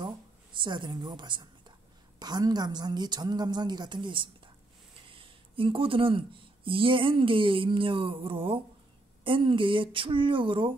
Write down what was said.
써야 되는 경우가 발생합니다. 반감산기, 전감산기 같은 게 있습니다. 인코더는 2의 n개의 입력으로 n개의 출력으로